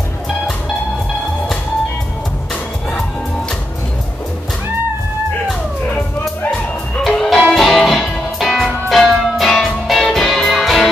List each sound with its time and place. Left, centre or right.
7.0 s music: centre